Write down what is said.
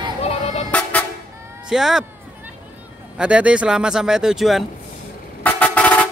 Siap. Hati-hati, selamat sampai tujuan.